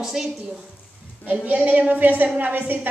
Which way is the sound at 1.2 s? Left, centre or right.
Right.